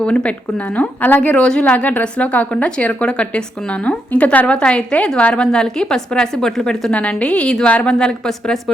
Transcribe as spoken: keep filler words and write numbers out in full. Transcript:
పువ్వుని పెట్టుకున్నాను. అలాగే రోజులాగా డ్రెస్ లో కాకుండా చీర కూడా కట్టేసుకున్నాను. ఇంకా తర్వాత అయితే ద్వారబంధాలకి పసుపు రాసి బొట్లు పెడుతున్నానండి. ఈ ద్వారబంధాలకి పసుపు రాసి.